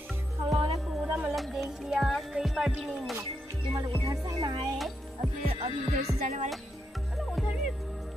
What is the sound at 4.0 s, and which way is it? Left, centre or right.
Music, right.